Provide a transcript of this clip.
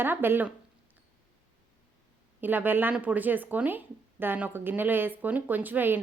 బెల్లం, ఇలా బెల్లాన్ని పొడి చేసుకొని దాన్ని ఒక గిన్నెలో వేసుకొని కొంచెం వేయండి.